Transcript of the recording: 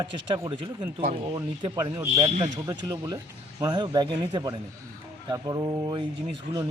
চেষ্টা করেছিল, কিন্তু ও নিতে পারেনি। ওর ব্যাগটা ছোটো ছিল বলে মনে হয় ও ব্যাগে নিতে পারেনি। তারপর ও এই জিনিসগুলো।